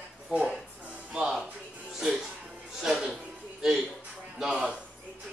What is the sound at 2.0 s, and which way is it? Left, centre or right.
Music, centre.